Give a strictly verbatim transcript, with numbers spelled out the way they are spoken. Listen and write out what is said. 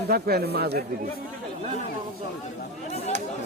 থাকবে মাঝের দিকে।